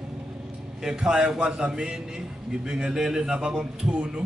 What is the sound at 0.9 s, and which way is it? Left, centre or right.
Speech, centre.